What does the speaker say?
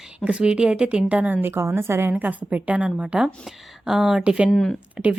ఇంకా స్వీటీ అయితే తింటానంది కార్న్, సరే అని కాస్త పెట్టాను అనమాట. టిఫిన్.